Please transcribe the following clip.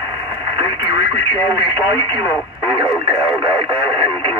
Thank you, Echo Charlie 5 Kilo. Hotel Delta CQ.